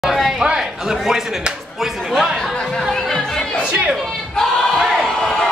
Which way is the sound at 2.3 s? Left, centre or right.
Centre.